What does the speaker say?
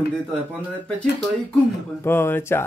Se pone de pechito ahí, como pues. Pobre chaval.